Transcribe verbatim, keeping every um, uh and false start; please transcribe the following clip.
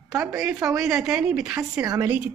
طب إيه فوائدها تاني؟ بتحسن عملية.